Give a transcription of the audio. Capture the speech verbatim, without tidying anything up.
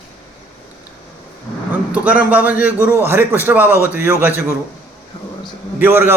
आणि तुकाराम बाबांचे गुरु हरेकृष्ण बाबा होते, योगाचे गुरु. हो, असं. देवरगाव.